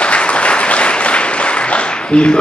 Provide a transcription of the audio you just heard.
These